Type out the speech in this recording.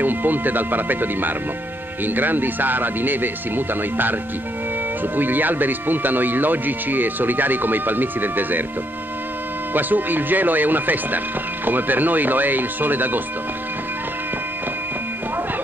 Un ponte dal parapetto di marmo. In grandi Sahara di neve si mutano i parchi, su cui gli alberi spuntano illogici e solitari come i palmizi del deserto. Quassù il gelo è una festa, come per noi lo è il sole d'agosto.